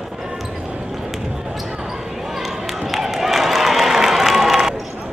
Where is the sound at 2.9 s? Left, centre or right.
Centre.